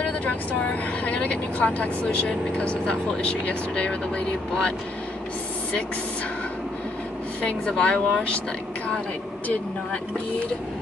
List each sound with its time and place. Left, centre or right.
0.0 s vehicle: left
1.0 s speech: left
7.4 s speech: left